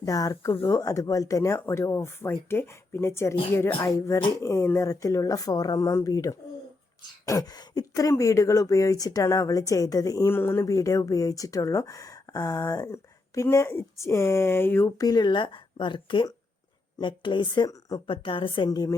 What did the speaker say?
Dark blue, അതുപോലെ തന്നെ ഒരു ഓഫ് വൈറ്റ്, പിന്നെ ചെറിയൊരു ഐവറി നിറത്തിലുള്ള 4 mm ബീഡും. ഇത്രയും ബീഡുകൾ ഉപയോഗിച്ചിട്ടാണ് അവൾ ചെയ്തത്. ഈ 3 ബീഡേ ഉപയോഗിച്ചിട്ടുള്ളൂ. പിന്നെ UPയിലുള്ള work necklace 36 centimetre.